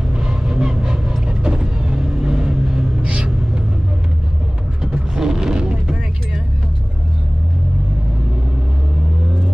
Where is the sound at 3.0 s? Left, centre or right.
Right.